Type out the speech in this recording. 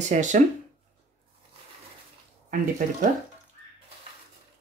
ശേഷം അണ്ടിപ്പരിപ്പ്.